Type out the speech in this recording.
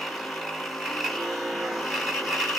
(no speech)